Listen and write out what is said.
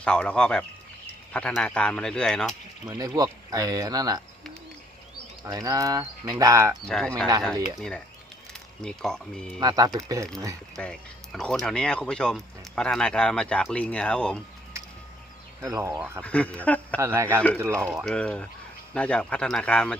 เสาแล้วก็แบบพัฒนาการมาเรื่อยๆเนาะ เหมือนในพวกไอ้นั่นอะอะไรนะแมงดาเหมือนพวกแมงดาทะเลอะ นี่แหละ มีเกาะมี หน้าตาแปลกๆเลย แปลกเหมือนคนแถวเนี้ยคุณผู้ชม พัฒนาการมาจากลิงอะครับผม หล่อครับพัฒนาการมันจะหล่ออะ เออ น่าจะพัฒนาการมา